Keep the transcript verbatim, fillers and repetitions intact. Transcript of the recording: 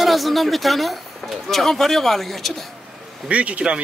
En azından bir tane çıkan paraya bağlı gerçi de. Büyük ikramiye.